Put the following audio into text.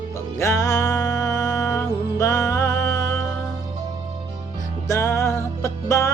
Pangangamba, dapat ba?